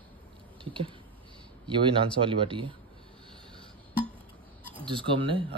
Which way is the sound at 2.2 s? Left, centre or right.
Centre.